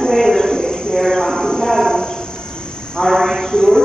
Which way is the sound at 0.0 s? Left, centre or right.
Left.